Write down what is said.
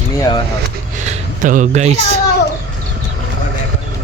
તો ગાઈસ.